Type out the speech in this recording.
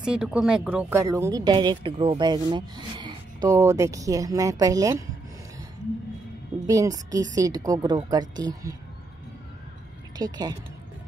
Seed को मैं grow कर लूँगी direct grow bag में। तो देखिए मैं पहले बीन्स की सीड को ग्रो करती हूँ, ठीक है।